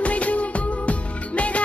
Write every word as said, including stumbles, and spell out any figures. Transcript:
में डूबूं मैं।